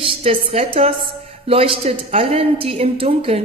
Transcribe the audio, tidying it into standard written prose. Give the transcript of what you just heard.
Des Retters leuchtet allen, die im Dunkeln.